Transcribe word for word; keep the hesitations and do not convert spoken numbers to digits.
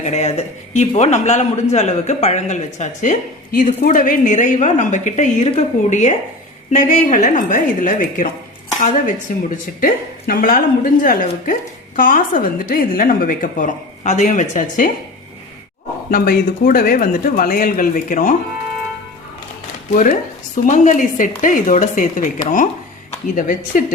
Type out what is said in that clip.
கிடையாது. இப்போ நம்மளால முடிஞ்ச அளவுக்கு பழங்கள் வச்சாச்சு. இது கூடவே நிறைவா நம்ம கிட்ட இருக்கக்கூடிய நகைகளை நம்ம இதுல வைக்கிறோம். அதை வச்சு முடிச்சுட்டு நம்மளால முடிஞ்ச அளவுக்கு காசை வந்துட்டு இதுல நம்ம வைக்க போறோம். அதையும் வச்சாச்சு. நம்ம இது கூடவே வந்துட்டு வளையல்கள் வைக்கிறோம். ஒரு சுமங்கலி செட்டு இதோட சேர்த்து வைக்கிறோம். இதை வச்சுட்டு.